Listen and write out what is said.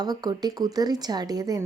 പാവക്കുട്ടി കുതറിച്ചാടിയത്.